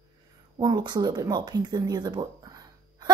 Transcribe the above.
One looks a little bit more pink than the other, but